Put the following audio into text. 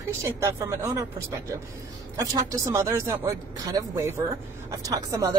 Appreciate that from an owner perspective. I've talked to some others that would kind of waver. I've talked to some others.